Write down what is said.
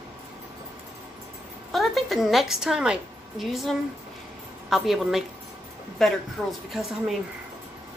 But I think the next time I use them, I'll be able to make better curls because, I mean,